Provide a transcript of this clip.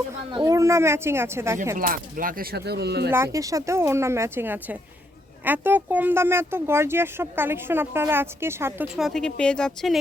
ওড়না ম্যাচিং আছে দেখেন, ব্ল্যাকের সাথে ওড়না। ব্ল্যাকের সাথেও ওড়না ম্যাচিং আছে। এত কম দামে এত গর্জিয়াস সব কালেকশন আপনারা আজকে সার্থ ছোঁয়া থেকে পেয়ে যাচ্ছেন।